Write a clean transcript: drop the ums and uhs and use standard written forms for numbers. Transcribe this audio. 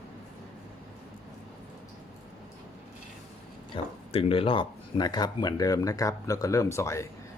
ครับตึงโดยรอบนะครับเหมือนเดิมนะครับ แล้วก็เริ่มสอย